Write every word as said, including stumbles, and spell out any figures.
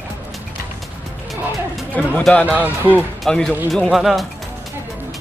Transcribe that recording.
Buda na angku angni jongjongana.